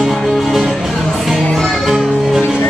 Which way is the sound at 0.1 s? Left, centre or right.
Centre.